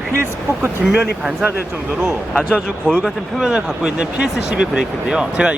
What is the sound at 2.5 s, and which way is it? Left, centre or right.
Speech, centre.